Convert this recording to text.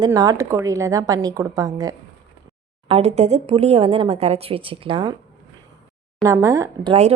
நாட்டுக்கோழியில் தான் பண்ணி கொடுப்பாங்க. அடுத்தது புளியை வந்து நம்ம கரைச்சி வச்சுக்கலாம். நம்ம ட்ரை.